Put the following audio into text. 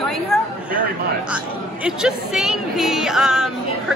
Enjoying her? Very much. It's just seeing the